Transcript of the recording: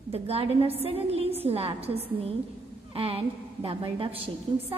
The gardener suddenly slapped his knee and doubled up, shaking.